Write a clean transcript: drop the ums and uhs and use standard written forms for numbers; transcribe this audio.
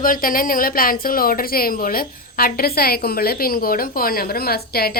അതുപോലെ തന്നെ നിങ്ങൾ പ്ലാന്റ്സുകൾ ഓർഡർ ചെയ്യുമ്പോൾ അഡ്രസ്സ് അയക്കുമ്പോൾ പിൻകോഡും ഫോൺ നമ്പറും മസ്റ്റായിട്ട്.